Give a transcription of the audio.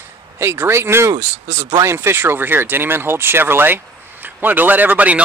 Hey, great news! This is Brian Fisher over here at Denny Menholt Chevrolet. Wanted to let everybody know